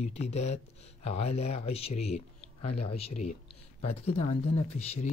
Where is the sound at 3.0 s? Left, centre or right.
Left.